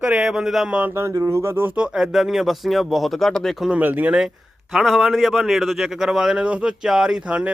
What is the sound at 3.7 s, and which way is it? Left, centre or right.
Speech, right.